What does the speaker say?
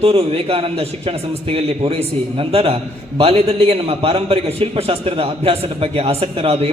ಪುತ್ತೂರು ವಿವೇಕಾನಂದ ಶಿಕ್ಷಣ ಸಂಸ್ಥೆಯಲ್ಲಿ ಪೂರೈಸಿ ನಂತರ ಬಾಲ್ಯದಲ್ಲಿಯೇ ನಮ್ಮ ಪಾರಂಪರಿಕ ಶಿಲ್ಪಶಾಸ್ತ್ರದ ಅಭ್ಯಾಸದ ಬಗ್ಗೆ ಆಸಕ್ತರಾದ.